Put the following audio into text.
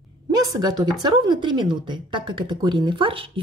Мясо готовится ровно 3 минуты, так как это куриный фарш и